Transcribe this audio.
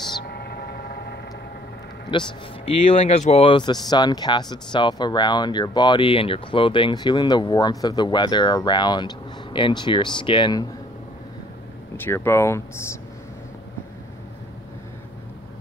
Just feeling as well as the sun casts itself around your body and your clothing, feeling the warmth of the weather around into your skin, into your bones.